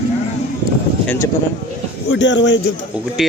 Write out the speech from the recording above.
ఎంత చెప్పారు? 1.65 చెప్తా. ఒకటి.